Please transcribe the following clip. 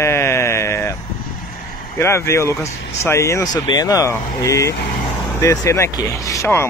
Gravei o Lucas saindo, subindo, ó, e descendo aqui. Chama.